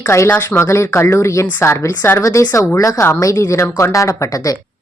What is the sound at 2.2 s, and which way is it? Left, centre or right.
Speech, left.